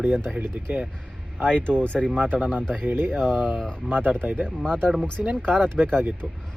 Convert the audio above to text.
ಅಂತ ಹೇಳಿದ್ದಕ್ಕೆ ಆಯಿತು ಸರಿ ಮಾತಾಡೋಣ ಅಂತ ಹೇಳಿ ಮಾತಾಡ್ತಾ ಇದ್ದೆ. ಮಾತಾಡಿ ಮುಗಿಸಿ ನಾನು ಕಾರ್ ಹತ್ತಬೇಕಾಗಿತ್ತು.